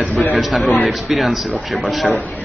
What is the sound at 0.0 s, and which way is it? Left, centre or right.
A man's voice, centre.